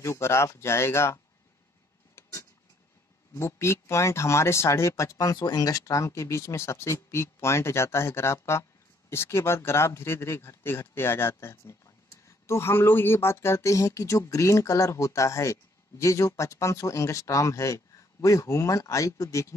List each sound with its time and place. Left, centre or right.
0.0 s speech: left
2.2 s vehicle: left
3.3 s speech: left